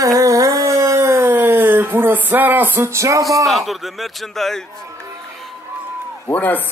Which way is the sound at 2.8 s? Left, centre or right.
Right.